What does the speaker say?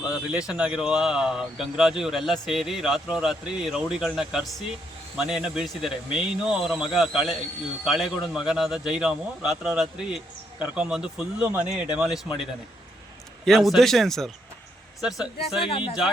Relation ಆಗಿರುವ ಗಂಗರಾಜು ಇವರೆಲ್ಲ ಸೇರಿ ರಾತ್ರೋರಾತ್ರಿ ರೌಡಿಗಳನ್ನ ಕರೆಸಿ ಮನೆಯನ್ನು ಬೀಳಿಸಿದ್ದಾರೆ. ಮೇಯ್ನು ಅವರ ಮಗ ಕಾಳೇಗೌಡನ ಮಗನಾದ ಜೈರಾಮು ರಾತ್ರೋರಾತ್ರಿ ಕರ್ಕೊಂಬಂದು ಫುಲ್ಲು ಮನೆ ಡೆಮಾಲಿಷ್ ಮಾಡಿದ್ದಾನೆ. ಏನು ಉದ್ದೇಶ ಏನು sir? Sir, ಈ ಜಾಗ.